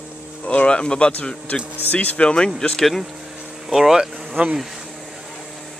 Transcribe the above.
Alright, I'm about to cease filming. Just kidding. Alright, I'm.